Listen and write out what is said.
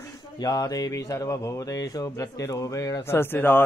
या देवी सर्वभूतेषु वृत्तिरूपेण संस्थिता।